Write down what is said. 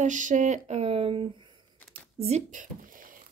Sachet zip.